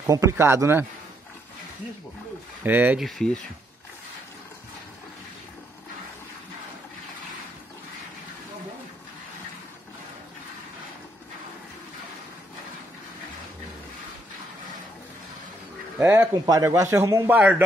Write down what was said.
Complicado, né? Difícil, pô. É difícil. É, compadre, agora você arrumou um bardão.